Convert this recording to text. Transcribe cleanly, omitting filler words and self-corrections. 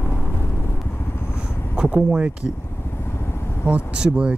ここも駅、あっちも駅。